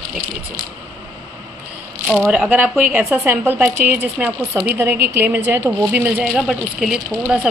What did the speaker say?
देख लीजिए। और अगर आपको एक ऐसा सैम्पल पैक चाहिए जिसमें आपको सभी तरह की क्ले मिल जाए तो वो भी मिल जाएगा, बट उसके लिए थोड़ा सा